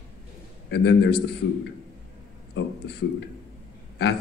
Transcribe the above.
And then there's the food. Oh, the food.